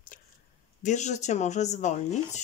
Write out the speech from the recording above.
Wiesz, że cię może zwolnić?